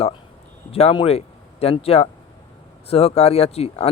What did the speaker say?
ज्यामुळे त्यांच्या सहकार्याची.